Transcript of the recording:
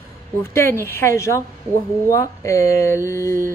وثاني حاجة وهو.